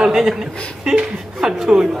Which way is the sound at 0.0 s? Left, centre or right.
Centre.